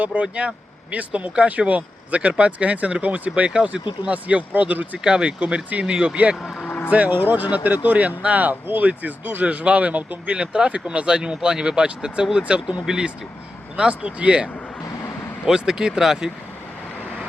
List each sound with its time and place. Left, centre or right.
0.0 s speech: right
5.0 s speech: centre
6.4 s speech: centre
6.7 s vehicle: left
6.9 s speech: right; by 16.3 s centre